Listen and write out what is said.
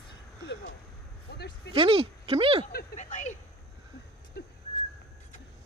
Oh, there's Finny. Finny, come here. Finley.